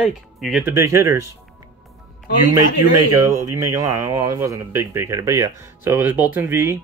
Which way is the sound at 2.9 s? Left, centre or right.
Right.